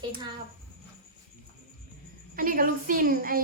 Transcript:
5 ครับ อันนี้ก็ลูกชิ้นไอ